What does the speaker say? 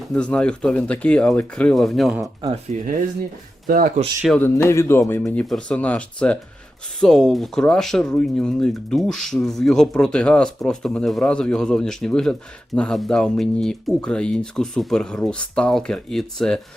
Не знаю, хто він такий, але крила в нього офігезні. Також ще один невідомий мені персонаж — це Soul Crusher, руйнівник душ. В його протигаз просто мене вразив, його зовнішній вигляд нагадав мені українську супергру Stalker. І це